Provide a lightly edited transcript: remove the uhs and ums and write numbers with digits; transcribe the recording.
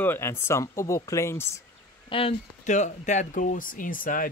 And some oboe claims, and that goes inside.